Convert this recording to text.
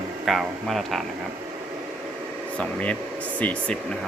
กาวมาตรฐานนะครับ2เมตร40นะครับ